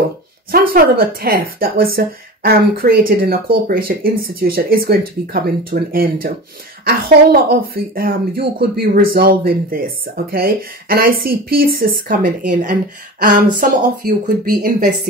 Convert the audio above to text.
Some sort of a theft that was created in a corporation institution is going to be coming to an end. A whole lot of you could be resolving this, okay? And I see pieces coming in, and some of you could be investing.